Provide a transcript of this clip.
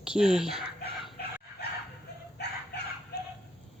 Окей.